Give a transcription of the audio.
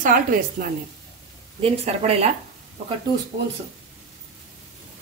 Salt వేస్తున్నాను నేను దీనికి సరిపడేలా ఒక 2 స్పూన్స్.